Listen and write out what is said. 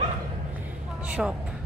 Shop.